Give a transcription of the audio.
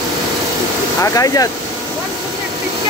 Akaijat.